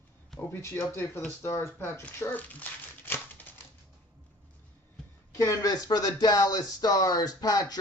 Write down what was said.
OPC update for the Stars, Patrick Sharp. Canvas for the Dallas Stars, Patrick.